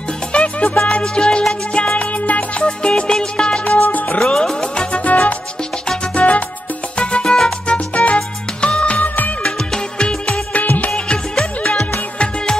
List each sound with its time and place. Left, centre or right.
0.3 s music: left
4.2 s music: centre
5.0 s music: left
9.9 s music: centre
10.6 s music: left